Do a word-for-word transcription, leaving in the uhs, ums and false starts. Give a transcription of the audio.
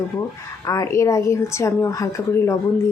দেবো। আর এর আগে হচ্ছে আমি হালকা করে লবণ দিয়ে।